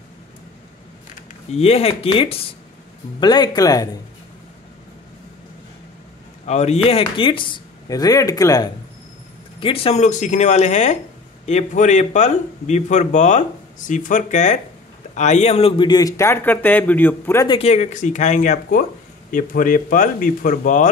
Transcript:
ये है kids black colour और ये है kids red colour. Kids हम लोग सीखने वाले हैं A for apple, B for ball, C for cat. तो आइए हम लोग वीडियो स्टार्ट करते हैं। वीडियो पूरा देखिएगा, सिखाएंगे आपको A for apple, B for ball.